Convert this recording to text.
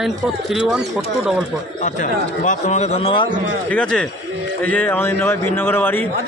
94314244। আচ্ছা বাপ, তোমাকে ধন্যবাদ। ঠিক আছে, এই যে আমাদের ইন্দ্র ভাই, বীরনগরের বাড়ি।